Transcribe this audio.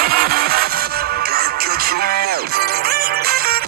Gotta catch 'em all.